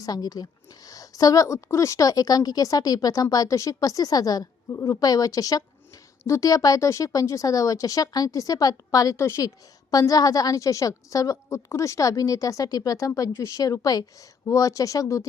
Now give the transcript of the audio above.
सांगितले. सर्वोत्कृष्ट एकांकिकेसाठी प्रथम पारितोषिक 35,000 रुपये व चषक, द्वितीय पारितोषिक 25,000 व चषक आणि तिसरे पारितोषिक 15,000 आणि चषक. सर्वोत्कृष्ट अभिनेत्यासाठी प्रथम 2500 रुपये व चषक, द्वितीय.